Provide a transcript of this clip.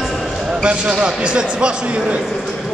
Перша гра після вашої гри.